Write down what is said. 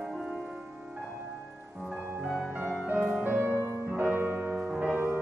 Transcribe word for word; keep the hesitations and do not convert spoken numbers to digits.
(no speech)